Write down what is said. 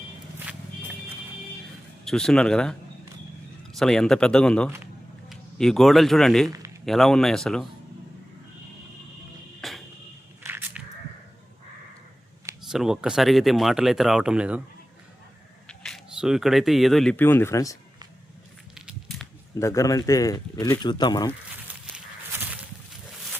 చూస్తున్నారు కదా అసలు ఎంత పెద్దగా ఉందో. ఈ గోడలు చూడండి ఎలా ఉన్నాయి అసలు. అసలు ఒక్కసారిగా అయితే మాటలు అయితే రావటం లేదు. సో ఇక్కడైతే ఏదో లిపి ఉంది ఫ్రెండ్స్, దగ్గరనైతే వెళ్ళి చూద్దాం మనం.